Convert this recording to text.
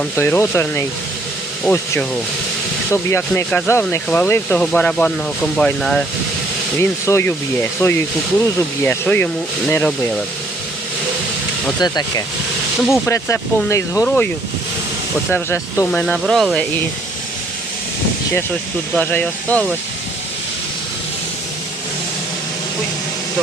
Той роторний. Ось чого. Хто б як не казав, не хвалив того барабанного комбайна, а він сою б'є, сою і кукурузу б'є, що йому не робили б. Оце таке. Ну, був прицеп повний з горою. Оце вже 100 ми набрали і ще щось тут навіть й осталось. Ой.